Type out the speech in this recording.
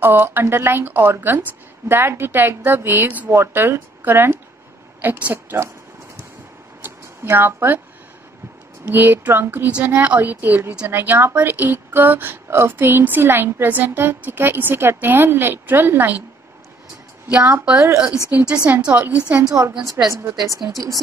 underlying organs that detect the waves, water current etcetera. यहाँ पर ये ट्रंक रीजन है और ये टेल रीजन है। यहाँ पर एक फेंट सी लाइन प्रेजेंट है, ठीक है, इसे कहते हैं लेटरल लाइन। यहाँ पर इसके नीचे सेंस ऑर्गन्स present होते हैं इसके नीचे। उसी।